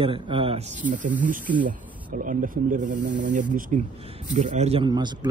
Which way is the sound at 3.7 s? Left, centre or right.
Right.